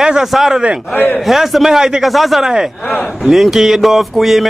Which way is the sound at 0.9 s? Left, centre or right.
Left.